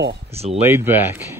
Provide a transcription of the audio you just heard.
It's laid back.